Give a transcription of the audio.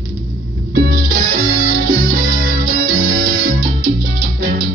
(no speech)